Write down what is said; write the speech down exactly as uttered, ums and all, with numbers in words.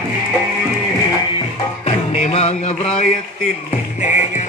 കണ്ണിമാങ്ങ പ്രായത്തിൽ നിന്നെ.